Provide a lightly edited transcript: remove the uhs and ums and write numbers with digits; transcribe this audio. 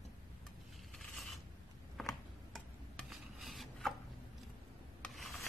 (no speech)